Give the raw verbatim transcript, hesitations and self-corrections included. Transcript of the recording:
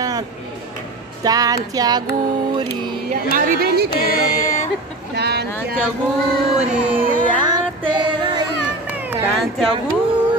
Tanti auguri. Ma riprendi tu. Tanti, Tanti auguri a te. Tanti auguri.